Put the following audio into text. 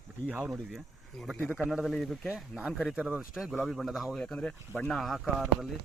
But ಈ ಹಾವು ನೋಡಿದ್ಯಾ? ಬಟ್ ಇದು ಕನ್ನಡದಲ್ಲಿ ಇದಕ್ಕೆ ನಾನು ಕರಿತಾ ಇರೋದು ಅಷ್ಟೇ ಗುಲಾಬಿ ಬಣ್ಣದ ಹಾವು. ಯಾಕಂದರೆ ಬಣ್ಣ ಆಕಾರದಲ್ಲಿ.